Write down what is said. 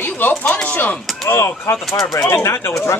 You go punish him. Oh, caught the firebrand. Did not know what direction.